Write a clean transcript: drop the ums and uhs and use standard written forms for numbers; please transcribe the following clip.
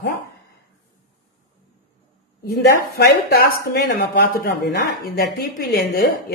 இந்த 5 டாஸ்க்குமே நம்ம பார்த்துட்டோம் அப்படின்னா இந்த டிபிலேருந்து.